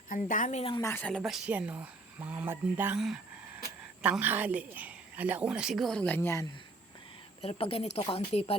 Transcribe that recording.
Ang dami nang nasa labas yan, oh. Mga madandang tanghali. Alauna siguro ganyan. Pero pag ganito, kaunti pa.